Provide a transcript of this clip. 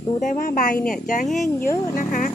ดูได้ว่าใบเนี่ยจะแห้งเยอะนะคะ